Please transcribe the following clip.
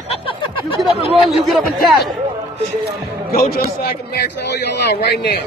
You get up and run, you get up and tackle. Coach, I can max all y'all out right now.